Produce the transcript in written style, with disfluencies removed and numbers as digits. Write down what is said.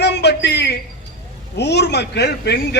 பட்டி ஊர் மக்கள், பெண்கள்.